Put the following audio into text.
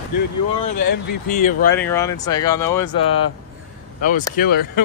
Dude, you are the MVP of riding around in Saigon. That was killer.